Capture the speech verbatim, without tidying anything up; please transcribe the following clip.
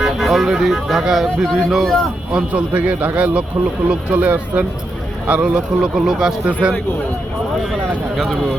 Already ঢাকায় বিভিন্ন অঞ্চল থেকে ঢাকায় লক্ষ লক্ষ লোক চলে আসছেন, আরো লক্ষ লক্ষ লোক আসতেছেন। গাজীপুর।